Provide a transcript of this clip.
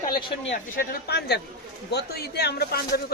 Collection নিয়ে আসছি, সেটা হলো পাঞ্জাবি। গত ঈদে আমরা পাঞ্জাবি।